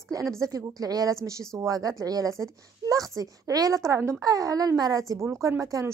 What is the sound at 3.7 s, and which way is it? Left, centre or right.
A woman's voice, right.